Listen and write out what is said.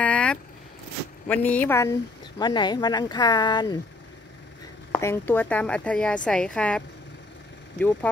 บ วันนี้วันไหน วันอังคาร แต่งตัวตามอัธยาศัยครับ อยู่พอ